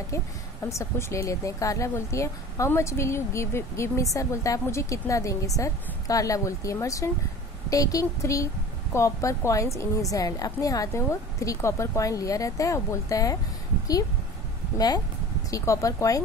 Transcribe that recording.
के हम सब कुछ ले लेते हैं। कार्ला बोलती है, how much will you give me sir? बोलता है आप मुझे कितना देंगे सर? कार्ला बोलती है। Merchant taking 3 copper coins in his hand, अपने हाथ में वो 3 कॉपर कॉइन लिया रहता है और बोलता है कि मैं 3 कॉपर कॉइन।